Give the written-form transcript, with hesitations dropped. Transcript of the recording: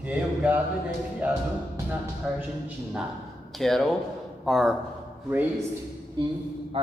Ok? O gado ele é criado na Argentina. Cattle are raised in